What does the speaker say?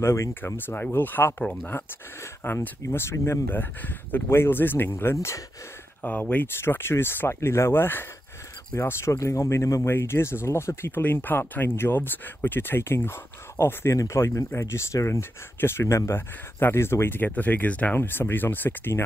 Low incomes, and I will harper on that. And you must remember that Wales isn't England. Our wage structure is slightly lower. We are struggling on minimum wages. There's a lot of people in part-time jobs which are taking off the unemployment register, and just remember that is the way to get the figures down. If somebody's on a 16